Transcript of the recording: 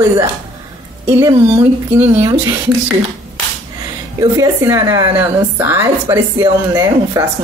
Coisa, ele é muito pequenininho, gente. Eu vi assim no site, parecia um frasco.